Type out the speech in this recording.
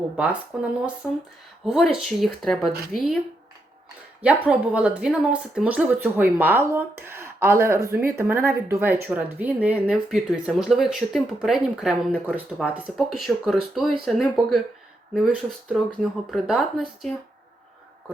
Ковбаску наносимо. Говорять, що їх треба дві. Я пробувала дві наносити, можливо, цього і мало. Але, розумієте, мене навіть до вечора дві не впітуються. Можливо, якщо тим попереднім кремом не користуватися. Поки що користуюся ним, поки не вийшов строк з нього придатності.